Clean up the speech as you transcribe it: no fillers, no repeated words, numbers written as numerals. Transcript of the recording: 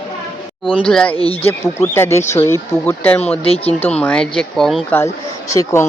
বন্ধুরা, এই যে পুকুরটা দেখছো, এই পুকুরটার মধ্যেই কিন্তু মায়ের যে কঙ্কাল, সেই।